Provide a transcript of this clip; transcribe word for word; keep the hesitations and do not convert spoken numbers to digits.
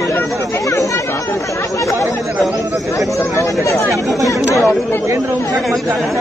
కేంద్ర హోంశాఖ మంత్రి.